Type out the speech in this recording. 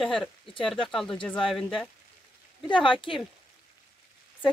Şehir içeride kaldı cezaevinde. Bir de hakim.